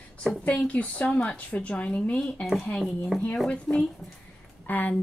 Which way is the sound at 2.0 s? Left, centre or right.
Centre.